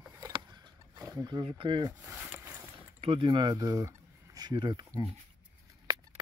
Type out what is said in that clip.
Am crezut că e tot din aia de șiret, cum.